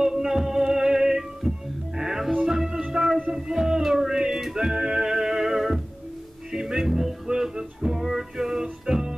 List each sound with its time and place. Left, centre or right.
0.0 s music: centre